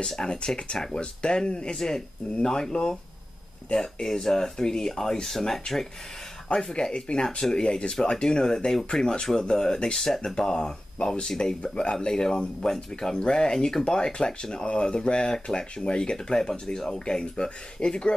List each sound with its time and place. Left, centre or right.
0.0 s speech: centre